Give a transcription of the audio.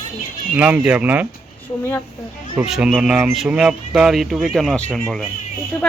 নাম কি আপনার? সুমি আক্তার। খুব সুন্দর নাম সুমি আক্তার। ইউটিউবে কেন আসলেন বলেন? ইউটিউবে।